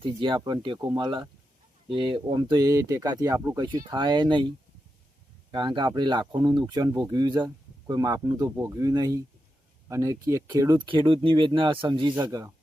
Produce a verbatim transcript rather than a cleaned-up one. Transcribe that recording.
જે આપણને ટેકો મળે એ આમ તો એ ટેકાથી આપણું કશું થાય નહીં, કારણ કે આપણે લાખોનું નુકસાન ભોગવ્યું છે, કોઈ માપનું તો ભોગવ્યું નહીં. અને એક ખેડૂત ખેડૂતની વેદના સમજી શકે.